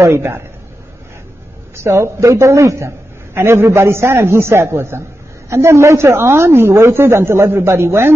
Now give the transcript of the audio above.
Worry about it. So they believed him. And everybody sat, and he sat with them. And then later on, he waited until everybody went.